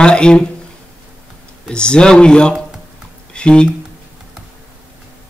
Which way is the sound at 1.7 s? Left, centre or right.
Centre.